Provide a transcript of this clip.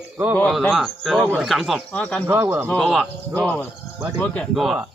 Goa. Confirm. Goa. Goa. Okay. Goa.